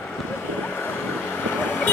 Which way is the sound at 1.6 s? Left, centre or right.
Left.